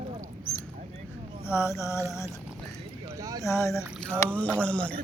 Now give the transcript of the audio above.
കണ്ടമാനം.